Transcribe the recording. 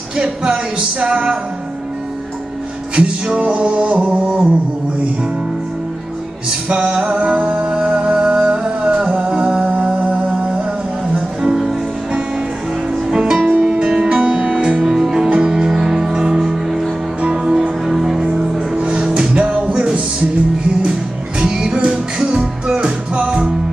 Get by your side, 'cause your way is fine. Now we're sitting here, Peter Cooper Park.